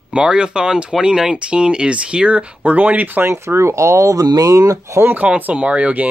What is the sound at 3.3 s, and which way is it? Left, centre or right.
Speech, right.